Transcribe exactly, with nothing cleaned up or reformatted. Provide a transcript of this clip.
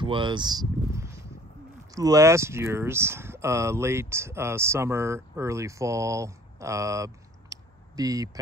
Was last year's uh, late uh, summer, early fall uh, bee.